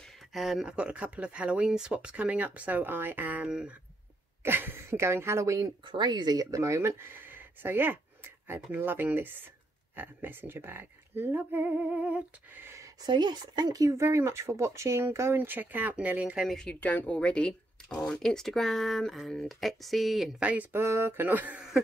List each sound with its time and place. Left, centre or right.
0.3 s speech: centre
0.7 s speech: centre
3.4 s speech: centre
4.4 s a woman's voice: right
5.9 s speech: right; by 12.6 s centre
12.6 s a sound: right
13.0 s speech: right; by 16.4 s centre
16.4 s speech: centre
16.8 s speech: centre
20.3 s speech: centre
20.7 s speech: right